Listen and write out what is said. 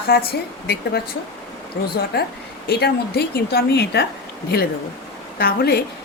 আছে, দেখতে পাচ্ছ রোজ ওয়াটার, এটার মধ্যেই কিন্তু আমি এটা ঢেলে দেবো, তাহলে।